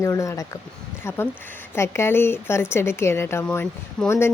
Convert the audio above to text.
നടക്കും. അപ്പം തക്കാളി പറിച്ചെടുക്കുകയാണ് കേട്ടോ മോൻ. മോൻ തന്നെ.